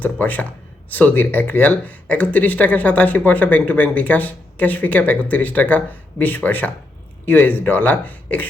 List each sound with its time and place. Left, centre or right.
0.0 s speech: left